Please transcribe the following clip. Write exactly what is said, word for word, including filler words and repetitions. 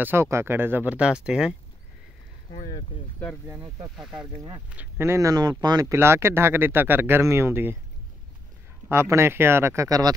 सौखा कड़े जबरदस्त है। इन्हां नूं पानी पिला के ढक दिता कर, गर्मी आउंदी है। अपने ख्याल रखा कर।